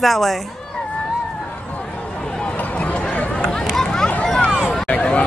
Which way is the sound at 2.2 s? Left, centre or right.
Left.